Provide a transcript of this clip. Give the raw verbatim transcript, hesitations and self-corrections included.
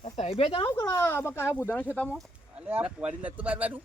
તમે બે જણા શું કરવા આ બકા બુધાના ખેતરમાં? અલે આ પાણી નતું મારવાનું.